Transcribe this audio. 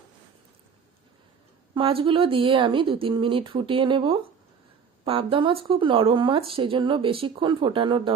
মাছগুলো দিয়ে আমি 2-3 মিনিট ফুটিয়ে নেব। পাবদা মাছ খুব নরম মাছ, সেজন্য বেশিক্ষণ ফোটানোর।